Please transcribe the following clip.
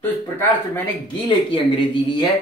तो इस प्रकार से मैंने गीले की अंग्रेजी ली है।